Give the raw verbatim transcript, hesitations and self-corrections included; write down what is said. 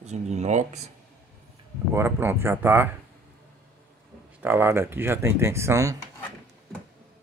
De inox. Agora pronto, já tá instalado aqui, já tem tensão.